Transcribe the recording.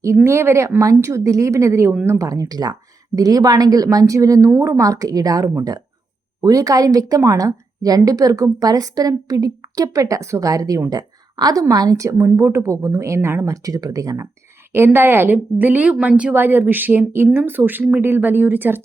ഇന്നേ വരെ മഞ്ജു ദിലീപിനെതിരെ ഒന്നും പറഞ്ഞിട്ടില്ല. ദിലീപാണെങ്കിൽ മഞ്ജുവിന് 100 മാർക്ക് ഇടാറുമുണ്ട്. ഒരു കാര്യം വ്യക്തമാണ്, രണ്ടുപേർക്കും പരസ്പരം പിടിക്കപ്പെട്ട സ്വകാര്യതയുണ്ട്. അത് മാനിച്ച് മുൻപോട്ട് പോകുന്നു എന്നാണ് മറ്റൊരു പ്രതികരണം. എന്തായാലും ദിലീപ് മഞ്ജു വാര്യർ വിഷയം ഇന്നും സോഷ്യൽ മീഡിയയിൽ വലിയൊരു ചർച്ച.